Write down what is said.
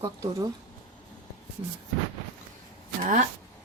각도로. 자.